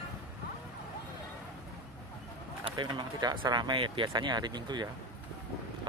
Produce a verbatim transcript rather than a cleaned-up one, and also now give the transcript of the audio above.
Tapi memang tidak seramai biasanya hari Minggu ya.